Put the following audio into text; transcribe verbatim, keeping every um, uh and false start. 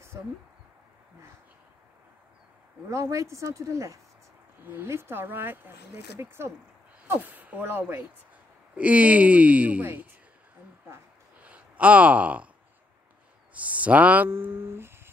Thumb. Now, all our weight is onto the left. We lift our right and we make a big thumb. Off, all our weight. E. Weight and back. A. San.